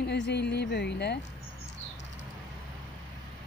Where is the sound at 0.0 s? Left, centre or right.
Left.